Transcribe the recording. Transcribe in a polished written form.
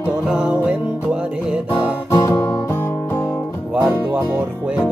Amontonado en tu arena, guardo amor, juego.